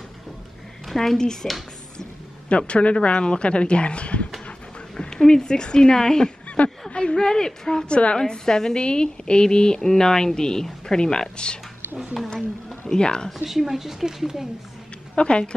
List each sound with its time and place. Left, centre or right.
0.8 s speech: centre
1.4 s speech: left
2.5 s speech: left
4.9 s speech: left
6.9 s a sound: left
7.2 s speech: left
7.8 s speech: left
8.2 s speech: left
12.1 s speech: centre
12.9 s speech: left
13.4 s speech: centre
15.1 s speech: left